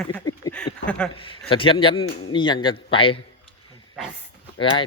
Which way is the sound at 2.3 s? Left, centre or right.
Centre.